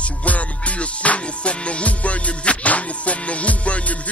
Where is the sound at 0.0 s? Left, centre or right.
Left.